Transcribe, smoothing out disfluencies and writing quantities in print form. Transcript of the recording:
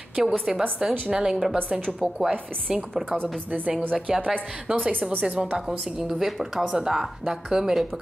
Que eu gostei bastante, né? Lembra bastante o Poco F5 por causa dos desenhos aqui atrás. Não sei se vocês vão estar conseguindo ver por causa da câmera, por